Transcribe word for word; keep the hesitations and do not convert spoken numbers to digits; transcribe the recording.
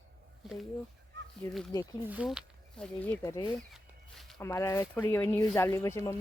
જઈએ, જીરું દેખી લીધું, હવે જઈએ ઘરે. અમારે થોડી હવે ન્યૂઝ આવી પછી મમ્મી.